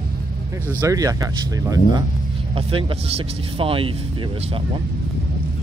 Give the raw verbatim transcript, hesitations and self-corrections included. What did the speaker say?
I think it's a Zodiac actually like that. I think that's a sixty-five viewers, that one.